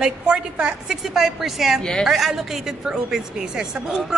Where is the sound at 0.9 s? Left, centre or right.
Centre.